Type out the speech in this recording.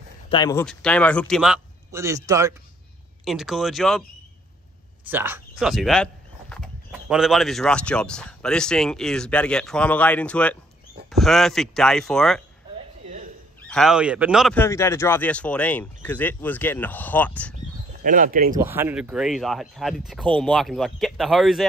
Damo hooked him up with his dope intercooler job. It's not too bad. One of his rust jobs. But this thing is about to get primer laid into it. Perfect day for it. Hell yeah. But not a perfect day to drive the S14 because it was getting hot. Ended up getting to 100 degrees. I had to call Mike and be like, get the hose out.